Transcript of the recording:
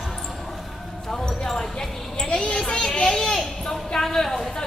手好啲啊，喂，1、2、 1、2先，1、2。中間都要號，你。